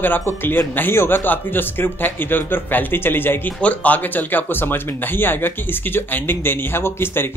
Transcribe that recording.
अगर आपको क्लियर नहीं होगा तो आपकी जो स्क्रिप्ट है इधर उधर फैलती चली जाएगी और आगे चल के आपको समझ में नहीं आएगा कि इसकी जो एंडिंग देनी है वो किस तरीके।